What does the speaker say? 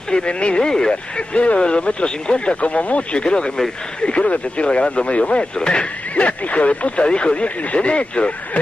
Tienen ni idea. Debe haber 2,50 metros como mucho y creo que te estoy regalando medio metro. Y este hijo de puta dijo 10, 15 metros.